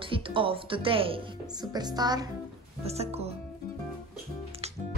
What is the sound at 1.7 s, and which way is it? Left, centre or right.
Music, centre.